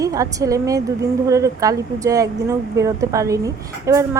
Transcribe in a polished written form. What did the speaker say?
আর ছেলে মেয়ে দুদিন ধরে কালী পূজায় একদিনও বেরোতে পারেনি। এবার মা।